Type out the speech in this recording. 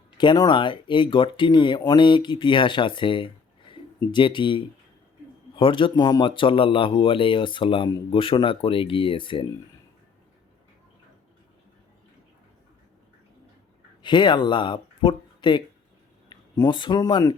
কেননা এই ঘরটি নিয়ে অনেক ইতিহাস আছে, যেটি হযরত মুহাম্মদ সাল্লাল্লাহু আলাইহি ওয়াসাল্লাম ঘোষণা করে গিয়েছেন। হে আল্লাহ, প্রত্যেক মুসলমান।